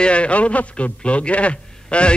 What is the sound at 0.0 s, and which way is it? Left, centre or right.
A man's voice, left.